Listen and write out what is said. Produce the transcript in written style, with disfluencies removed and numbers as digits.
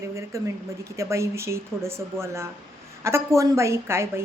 वगैरे कमेंटमध्ये की त्या बाईविषयी थोडंसं बोला. आता कोण बाई, काय बाई?